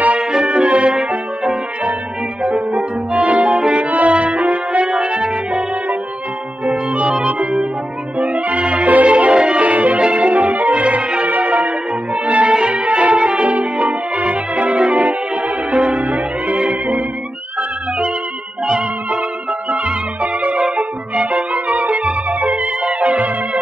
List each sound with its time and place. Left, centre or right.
0.2 s music: centre
0.5 s brass instrument: right
2.4 s music: right
3.7 s brass instrument: right
4.8 s brass instrument: right
6.6 s music: right
8.2 s music: right
9.7 s music: right
11.2 s music: right
19.7 s music: right